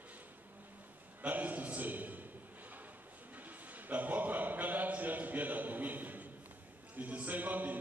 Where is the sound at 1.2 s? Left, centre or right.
Right.